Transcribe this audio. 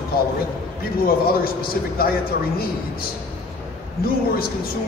Intolerant, people who have other specific dietary needs, numerous consumers.